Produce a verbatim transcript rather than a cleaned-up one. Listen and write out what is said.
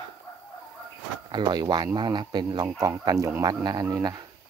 อร่อยหวานมากนะเป็นลองกองตันหยงมัดนะอันนี้นะ